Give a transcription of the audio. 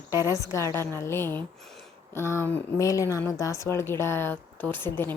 Terrace ಗಾರ್ಡನಲ್ಲಿ ಮೇಲೆ ನಾನು ದಾಸವಾಳ ಗಿಡ ತೋರಿಸಿದ್ದೆ.